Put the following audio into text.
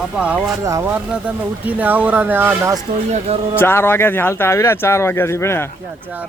બાપા, હવારના તમે ઉઠીને આવો ને આ નાસ્તો અહીંયા કરો. 4 વાગ્યાથી હાલતા આવી રહ્યા, 4 વાગ્યાથી ભણ્યા. ક્યાં 4?